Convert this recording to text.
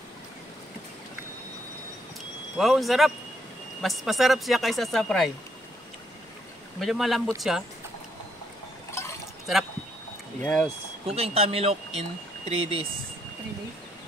Wow, ang sarap. Mas masarap siya kaysa sa fry. Medyo malambot siya. Sarap. Yes. Cooking tamilok in 3 days. 3 days.